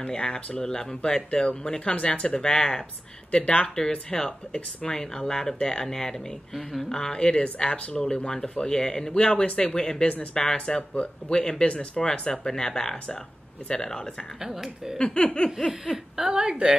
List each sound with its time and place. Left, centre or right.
0.0 s speech: centre
6.5 s speech: centre
6.9 s speech: centre
12.0 s speech: centre
14.4 s speech: centre
15.0 s speech: left
16.2 s a woman's voice: centre